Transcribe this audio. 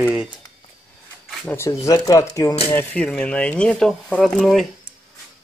Значит, закатки у меня фирменной нету, родной.